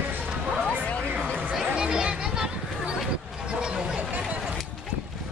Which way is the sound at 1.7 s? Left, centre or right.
Centre.